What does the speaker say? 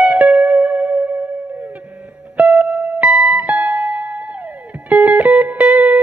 (no speech)